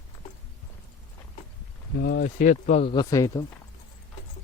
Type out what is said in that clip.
शेत बघा कसं आहे इथं.